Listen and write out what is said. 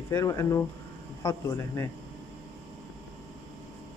Faire وانه نحطو لهنا.